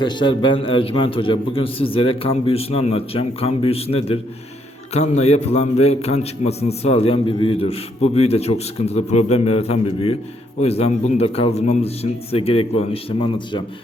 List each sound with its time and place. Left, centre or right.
0.0 s a man's voice: centre